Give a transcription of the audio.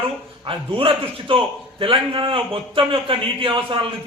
ఆ దూరదృష్టితో తెలంగాణ మొత్తం యొక్క నీటి అవసరాలను.